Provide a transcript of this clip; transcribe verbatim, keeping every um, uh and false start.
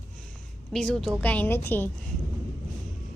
બીજું તો કાંઈ નથી.